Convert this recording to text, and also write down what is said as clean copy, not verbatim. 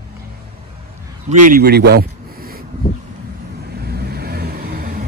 Really, really well.